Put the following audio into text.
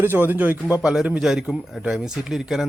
ഒരു ചോദ്യം ചോദിക്കുമ്പോൾ പലരും വിചാരിക്കും ഡ്രൈവിംഗ് സീറ്റിൽ ഇരിക്കാൻ.